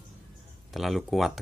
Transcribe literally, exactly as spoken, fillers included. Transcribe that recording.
Terlalu kuat.